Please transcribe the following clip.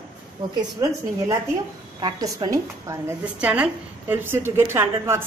Okay students, நீங்கள் எல்லாத்தையும் practice பண்ணி பாருங்கள். This channel helps you to get 100 marks.